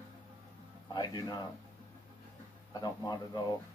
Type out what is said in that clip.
I do not. I don't mod at all.